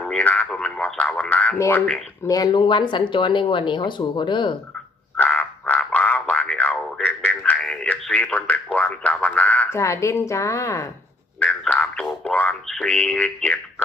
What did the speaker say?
มีนาตัวมันมอสาวนา แมน งวดนี้ แมนลุงวันสัญจรในงวดนี้เฮาสู่เขาเด้อ ครับครับอ้าวบ้านนี้เอาเด็กเด่นให้ FC เพิ่นไปกวนสาวนา จ้าเด่นจ้า เด่นสามตัวก่อน4 7